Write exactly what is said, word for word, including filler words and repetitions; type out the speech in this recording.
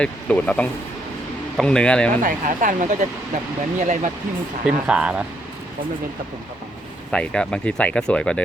ดูดเราต้องต้องเนื้อเลยมัน ถ้าใส่ขาสั้นมันก็จะแบบเหมือนมีอะไรมาทิ่มขา ทิ่มขานะ เพราะมันเป็นตะปุ่มตะป่ำ ใส่ก็บางทีใส่ก็สวยกว่าเดิม